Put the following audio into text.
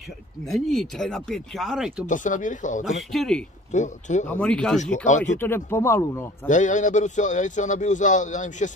Není, to je na 5 čárek. To se nabíjí rychle, ale na 4. To jo, A Monika říkala, že to jde pomalu, no. Já ji naberu třeba, já ji třeba nabiju za, já nevím, 6.